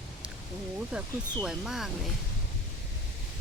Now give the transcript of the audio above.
โอ้โหแบบคือสวยมากเลย